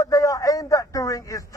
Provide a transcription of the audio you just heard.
What they are aimed at doing is